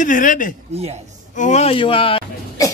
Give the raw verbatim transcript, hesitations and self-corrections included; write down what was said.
Ready? Yes. Oh, you are.